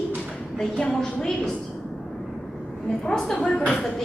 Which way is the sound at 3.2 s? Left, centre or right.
Centre.